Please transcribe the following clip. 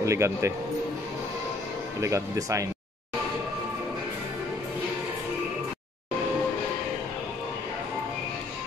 Elegante. Elegant design.